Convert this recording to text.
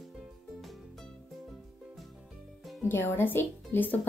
Y ahora sí, listo.